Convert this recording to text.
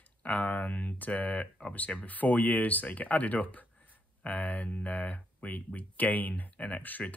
And obviously every 4 years they get added up, and we gain an extra